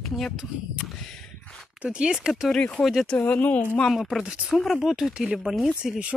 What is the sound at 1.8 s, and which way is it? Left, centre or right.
Speech, centre.